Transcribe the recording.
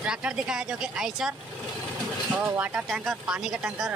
Tractor दिखा है जो कि आइचर और वाटर टैंकर, पानी का टैंकर।